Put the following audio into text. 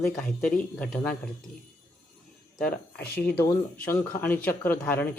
काहीतरी घटना घडते. तर अशी ही दोन शंख आणि चक्र धारण.